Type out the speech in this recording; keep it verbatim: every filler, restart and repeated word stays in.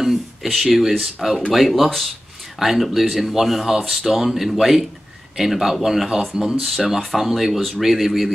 Issue is uh, weight loss. I ended up losing one and a half stone in weight in about one and a half months, so my family was really, really